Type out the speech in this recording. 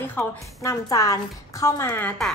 ที่เขานำจานเข้ามาแต่